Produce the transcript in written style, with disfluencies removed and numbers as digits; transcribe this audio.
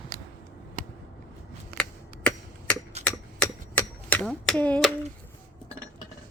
Okay.